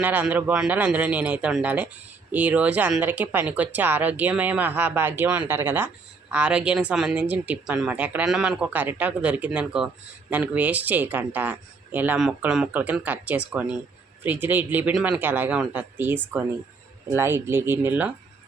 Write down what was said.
అందరూ బాగుండాలి, అందులో నేనైతే ఉండాలి. ఈరోజు అందరికీ పనికొచ్చే ఆరోగ్యమే మహాభాగ్యం అంటారు కదా, ఆరోగ్యానికి సంబంధించిన టిప్ అనమాట. ఎక్కడన్నా మనకు ఒక అరిటాకు దొరికిందనుకో, దానికి వేస్ట్ చేయకంట ఇలా ముక్కలు ముక్కల కింద కట్ చేసుకొని ఫ్రిడ్జ్లో ఇడ్లీ పిండి మనకి ఎలాగే ఉంటుంది తీసుకొని ఇలా ఇడ్లీ గిన్నెల్లో.